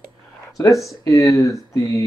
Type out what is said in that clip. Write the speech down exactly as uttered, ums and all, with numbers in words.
So this is the